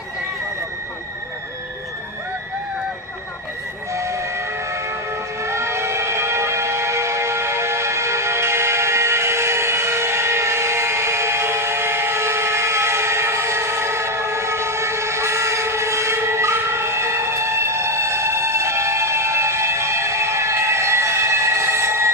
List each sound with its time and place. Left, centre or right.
3.9 s train: right
5.4 s train: right